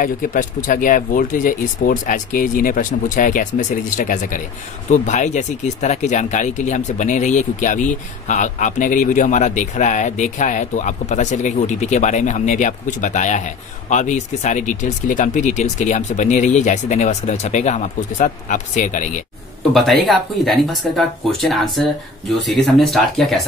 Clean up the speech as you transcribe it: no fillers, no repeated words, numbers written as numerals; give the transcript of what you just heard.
जो कि प्रश्न पूछा गया है, voltage sports HK जी ने प्रश्न पूछा है कि SMS से रजिस्टर कैसे करें। तो भाई जैसी किस तरह की जानकारी के लिए हमसे बने रहिए, क्योंकि अभी आपने अगर ये वीडियो हमारा देखा है तो आपको पता चलेगा कि OTP के बारे में हमने अभी आपको कुछ बताया है। और भी इसके सारे डिटेल्स के लिए, कंप्लीट डिटेल्स के लिए हमसे बने रहिए। जैसे दैनिक भास्कर में छपेगा हम आपको उसके साथ आप शेयर करेंगे। तो बताइएगा आपको ये दैनिक भास्कर का क्वेश्चन आंसर जो सीरीज हमने स्टार्ट किया कैसा।